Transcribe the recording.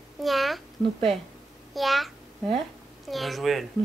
Yeah. No pé? Yeah. É? No joelho. No